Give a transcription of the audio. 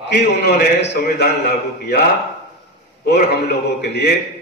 कि उन्होंने संविधान लागू किया और हम लोगों के लिए।